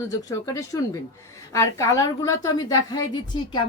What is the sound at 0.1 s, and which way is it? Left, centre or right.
A woman's voice, centre.